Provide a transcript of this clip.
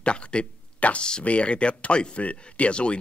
Dachte, das wäre der Teufel, der so in